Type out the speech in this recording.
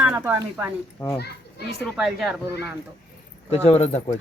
आणतो आम्ही पाणी. 20 रुपयाला जार भरून आणतो. त्याच्यावरच दाखवायचं.